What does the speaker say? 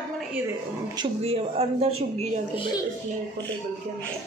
मैंने ये देखो छुप गई है, अंदर छुप गई जाके इसमें ऊपर टेबल के अंदर।